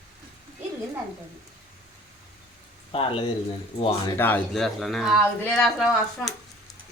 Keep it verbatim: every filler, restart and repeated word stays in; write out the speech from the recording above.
ఇరిగింది అంతే. పర్లేదు, ఇరిగిందని వానట ఆగుతలేదు అసలు. ఆగుతలేదు అసలు వర్షం.